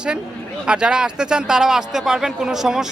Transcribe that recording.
আসেন, আর যারা আসতে চান তারাও আসতে পারবেন, কোনো সমস্যা।